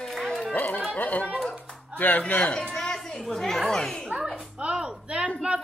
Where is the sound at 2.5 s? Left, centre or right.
Left.